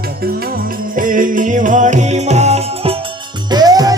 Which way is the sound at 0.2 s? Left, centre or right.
Right.